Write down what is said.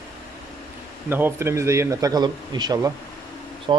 Şimdi hava filtremizi de yerine takalım inşallah. Son.